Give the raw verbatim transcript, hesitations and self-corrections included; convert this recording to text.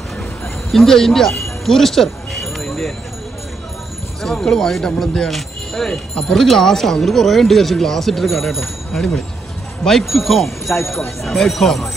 India India Tourister. Cycle വാങ്ങിയിട്ട് നമ്മൾ എന്ത് ചെയ്യണം? അപ്പുറത്ത് ഗ്ലാസ്, അങ്ങോട്ട് കുറേ ഉണ്ട് വിചാരിച്ചു. ഗ്ലാസ് ഇട്ടൊരു കട കേട്ടോ, അടിപൊളി. Bike com bike com.